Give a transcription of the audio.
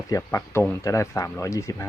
เสียบปลั๊กตรงจะได้ 325